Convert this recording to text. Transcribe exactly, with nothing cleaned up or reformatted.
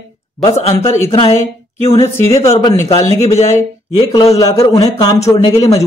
बस अंतर इतना है कि उन्हें सीधे तौर पर निकालने के बजाय ये क्लॉज लाकर उन्हें काम छोड़ने के लिए मजबूर।